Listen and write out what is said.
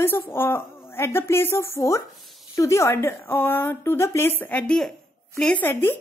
At the place of 4 to the order to the place at the